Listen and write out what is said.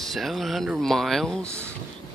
700 miles?